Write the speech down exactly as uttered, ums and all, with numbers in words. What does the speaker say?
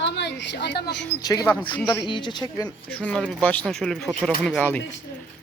Ama adam akıllı. Çek bakayım şunu da bir iyice çek, ben şunları bir baştan şöyle bir fotoğrafını bir alayım.